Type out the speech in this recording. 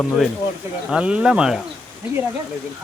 വന്നതേനു. നല്ല മഴ.